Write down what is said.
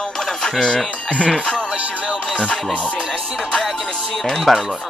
Her. And Flop. And Battle.